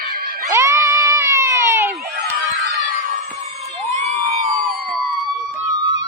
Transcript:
Hey!